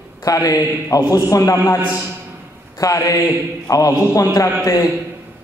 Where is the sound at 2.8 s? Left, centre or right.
Left.